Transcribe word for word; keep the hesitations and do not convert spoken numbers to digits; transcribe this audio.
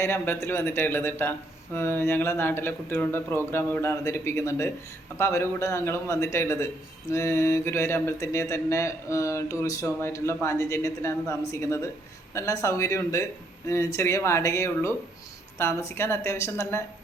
അമ്പലത്തിൽ വന്നിട്ടാണ് ഉള്ളത് കേട്ടോ. ഞങ്ങളെ നാട്ടിലെ കുട്ടികളുടെ പ്രോഗ്രാം ഇവിടെ അവതരിപ്പിക്കുന്നുണ്ട്. അപ്പോൾ അവരുടെ കൂടെ ഞങ്ങളും വന്നിട്ടാണ് ഉള്ളത്. ഗുരുവായൂർ അമ്പലത്തിന്റെ തന്നെ ടൂറിസ്റ്റ് ഹോമായിട്ടുള്ള പാഞ്ചജന്യത്തിനാണ് താമസിക്കുന്നത്. നല്ല സൗകര്യമുണ്ട്. ചെറിയ വാടകയേ ഉള്ളൂ. താമസിക്കാൻ അത്യാവശ്യം നല്ല.